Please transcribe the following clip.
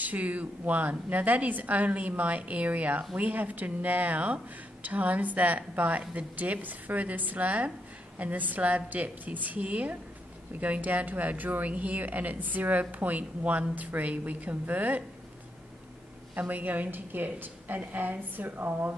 21. Now that is only my area. We have to now times that by the depth for the slab, and the slab depth is here. We're going down to our drawing here, and it's 0.13. We convert, and we're going to get an answer of